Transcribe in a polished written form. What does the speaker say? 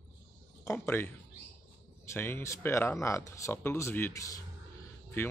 Comprei, sem esperar nada, só pelos vídeos. Vi.